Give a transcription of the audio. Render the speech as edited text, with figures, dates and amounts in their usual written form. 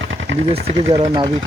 বিদেশ থেকে যারা নাবিক।